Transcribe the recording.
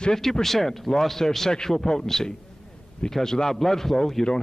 50% lost their sexual potency, because without blood flow, you don't